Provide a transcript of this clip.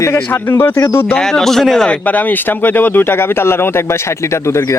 থেকে 7 দিন পরে থেকে দুধ দহন করে বুঝে নিয়ে যাবে। একবার আমি স্টাম্প করে দেবো দুইটা গাভি আল্লাহর রহমতে একবার 60 লিটার দুধের।